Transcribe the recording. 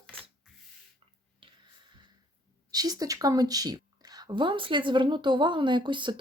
Шісточка мечів. Вам слід звернути увагу на якусь ситуацію.